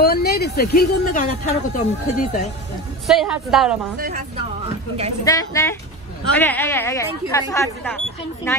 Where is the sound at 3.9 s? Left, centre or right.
Right.